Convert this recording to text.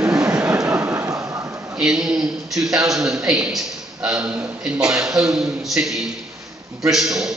In 2008, in my home city, Bristol,